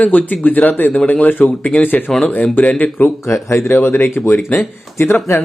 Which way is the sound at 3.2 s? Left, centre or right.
Left.